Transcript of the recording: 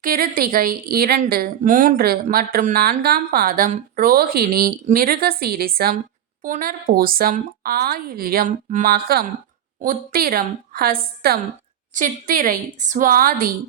கிருத்திகை 2, 3 மற்றும் 4ஆம் பாதம், ரோஹிணி, மிருகசீரிசம், புனர்பூசம், ஆயில்யம், மகம், உத்திரம், ஹஸ்தம், சித்திரை, சுவாதி,